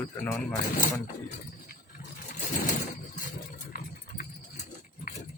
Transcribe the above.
ถนนใหม่คอนกรีต.